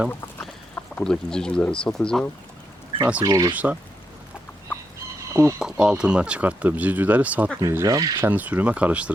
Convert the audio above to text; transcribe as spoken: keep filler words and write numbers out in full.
Buradaki civcivleri satacağım. Nasip olursa gurk altından çıkarttığım civcivleri satmayacağım. Kendi sürüme karıştıracağım.